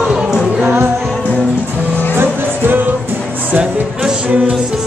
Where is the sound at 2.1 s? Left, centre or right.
Right.